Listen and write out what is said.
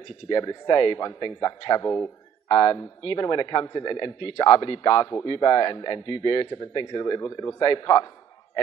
To be able to save on things like travel. Even when it comes in future, I believe guys will Uber and do various different things. It will save costs.